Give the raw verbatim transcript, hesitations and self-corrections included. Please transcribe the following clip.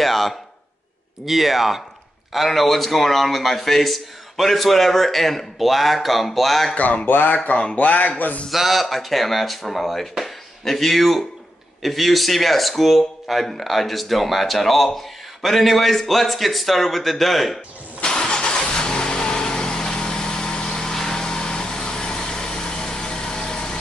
Yeah. Yeah. I don't know what's going on with my face, but it's whatever. And black on black on black on black. What's up? I can't match for my life. If you, if you see me at school, I, I just don't match at all. But anyways, let's get started with the day.